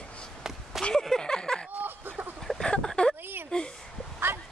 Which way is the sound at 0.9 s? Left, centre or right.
Centre.